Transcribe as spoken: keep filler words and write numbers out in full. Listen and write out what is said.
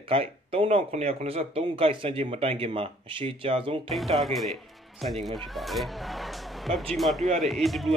ဂိုက်သုံးထောင့်ခုနစ်ရာခုနစ်ဆယ့်သုံးဂိုက်စံချိန်မတိုင်ခင်မှာအရှည်ကြာဆုံးထိန်းထားခဲ့တဲ့စံချိန်ပဲဖြစ်ပါတယ်။ P U B G မှာတွေ့ရတဲ့ A W.